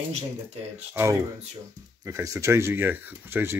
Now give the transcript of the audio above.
Changeling that did 3 wounds to him. Okay, so Changeling, yeah, Changeling.